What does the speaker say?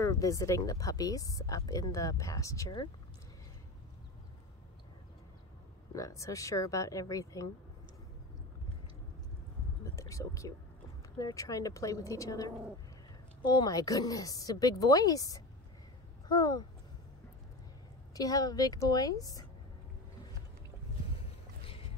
We're visiting the puppies up in the pasture. Not so sure about everything, but they're so cute. They're trying to play with each other. Oh my goodness, a big voice. Huh. Do you have a big voice?